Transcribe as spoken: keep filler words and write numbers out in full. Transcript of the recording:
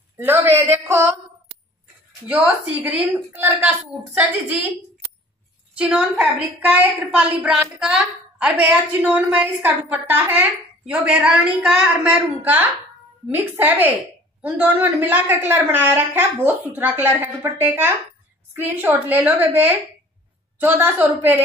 लो बे देखो, यो सी green colour का suit है जी जी, चिनोन फैब्रिक का है, कृपाली ब्रांड का। और भैया चिनोन में इसका दुपट्टा है, यो बेरानी का और मैरून का मिक्स है बे, उन दोनों ने मिला कर कलर बनाया रखा है। बहुत सुथरा कलर है दुपट्टे का। स्क्रीनशॉट ले लो बेबे, चौदह सौ रुपये।